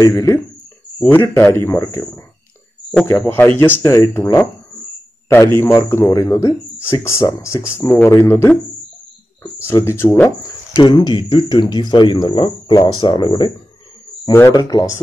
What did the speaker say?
5-ൽ ഒരു ടാലി മാർക്കേ ഉള്ളൂ. ഓക്കെ, അപ്പോൾ ഹയസ്റ്റ് ആയിട്ടുള്ള ടാലി മാർക്ക് എന്ന് പറയുന്നത് 6 ആണ്. 6 എന്ന് പറയുന്നത് ശ്രദ്ധിച്ചോളാം, 20 to 25 എന്നുള്ള ക്ലാസ് ആണ് ഇവിടെ മോഡൽ ക്ലാസ്.